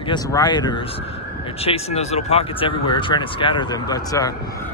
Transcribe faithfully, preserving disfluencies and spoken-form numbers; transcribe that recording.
I guess rioters. They're chasing those little pockets everywhere, trying to scatter them. But uh,